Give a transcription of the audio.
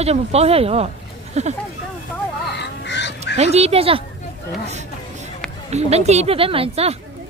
Cho một bó hết rồi. Bánh chi biết sao? Bánh chi biết bé mà sao?